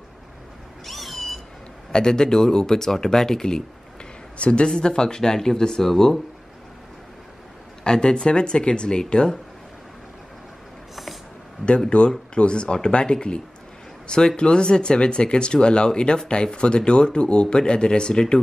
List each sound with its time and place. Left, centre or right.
0.8 s cat: centre
1.9 s speech: centre
4.4 s speech: left; by 6.2 s centre
7.8 s speech: left
11.9 s speech: left